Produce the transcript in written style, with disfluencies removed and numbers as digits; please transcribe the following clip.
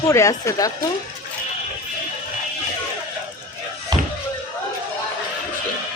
পড়ে আছে দেখো।